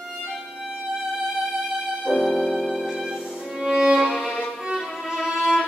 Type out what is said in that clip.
(no speech)